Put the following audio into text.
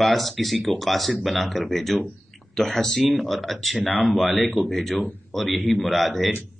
पास किसी को कासिद बनाकर भेजो तो हसीन और अच्छे नाम वाले को भेजो, और यही मुराद है।